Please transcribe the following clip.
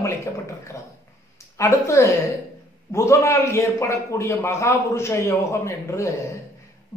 அளிக்கப்பட்டிருக்கிறது. அடுத்து புதனால் ஏற்படக்கூடிய மகாபுருஷ யோகம் என்று.